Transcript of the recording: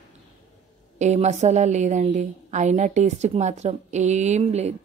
ఏ మసాలా లేదండి, అయినా టేస్ట్కి మాత్రం ఏం లేదు.